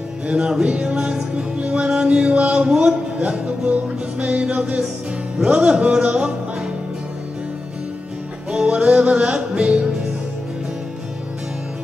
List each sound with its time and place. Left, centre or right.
0.3 s music: centre
3.2 s music: right
8.5 s music: centre